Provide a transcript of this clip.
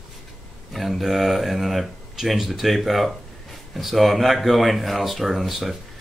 And then I change the tape out. And so I'm not going, and I'll start on this side.